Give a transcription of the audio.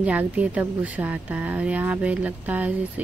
जागती है तब गुस्सा आता है। और यहाँ पे लगता है।